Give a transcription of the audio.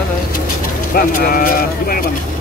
Bang, gimana Bang?